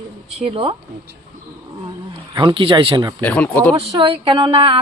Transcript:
ছিল। এখন কি চাইছেন আপনি? এখন কত অবশ্যই, কেননা।